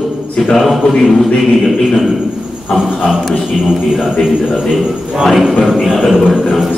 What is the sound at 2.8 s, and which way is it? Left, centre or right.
A man's voice, centre.